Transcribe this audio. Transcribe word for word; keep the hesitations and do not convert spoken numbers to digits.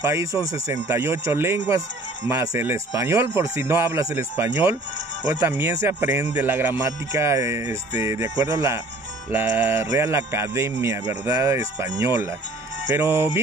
País son sesenta y ocho lenguas más el español, por si no hablas el español, pues también se aprende la gramática, este, de acuerdo a la, la Real Academia, ¿verdad?, española. Pero bien.